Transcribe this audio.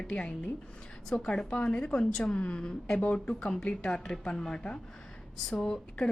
అయింది. సో కడప అనేది కొంచెం about to complete our trip అనమాట. సో ఇక్కడ.